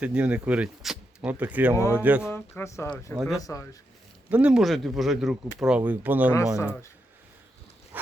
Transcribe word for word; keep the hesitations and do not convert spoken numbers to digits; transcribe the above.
Днів не курить. Ось такий я молодець. О, красавчик, Молодець. Красавчик. Да не може ти пожати руку правою по-нормальному. Красавчик.